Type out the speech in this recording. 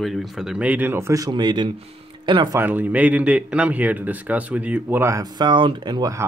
Waiting for their maiden, official maiden, and I finally maidened it, and I'm here to discuss with you what I have found and what